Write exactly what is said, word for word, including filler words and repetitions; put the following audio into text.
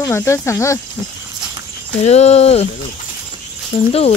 Mà tôi sẵn ơi. Ừ. Tuấn đủ.